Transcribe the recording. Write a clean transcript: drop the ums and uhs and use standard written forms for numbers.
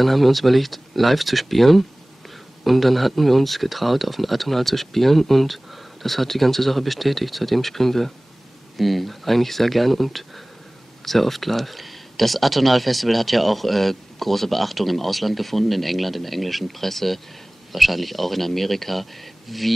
Dann haben wir uns überlegt, live zu spielen. Und dann hatten wir uns getraut, auf dem Atonal zu spielen und das hat die ganze Sache bestätigt. Seitdem spielen wir eigentlich sehr gerne und sehr oft live. Das Atonal Festival hat ja auch große Beachtung im Ausland gefunden, in England, in der englischen Presse, wahrscheinlich auch in Amerika. Wie